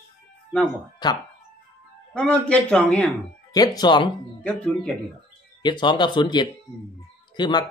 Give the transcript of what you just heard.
มากบ่ ครับ ก็มา 72 แฮง 72 กับ 07 นี่ล่ะ 72 กับ 07 คือมัก